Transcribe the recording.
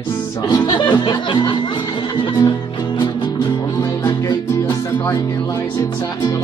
On meillä keittiössä kaikenlaiset sähkö.